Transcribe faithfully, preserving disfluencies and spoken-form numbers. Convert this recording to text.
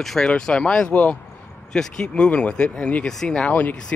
The trailer, so I might as well just keep moving with it. And you can see now, and you can see.